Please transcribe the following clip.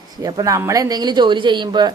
അപ്പൊ നമ്മളെന്തെങ്കിലും ജോലി ചെയ്യുമ്പോൾ.